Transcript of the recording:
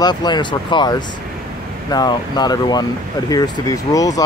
Left lane is for cars. Now, not everyone adheres to these rules,